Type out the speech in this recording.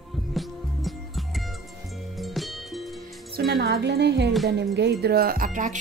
So ನಾನು ಆಗಲೇ ಹೇಳಿದೆ ನಿಮಗೆ ಇದರ ಅಟ್ರಾಕ್ಷನ್.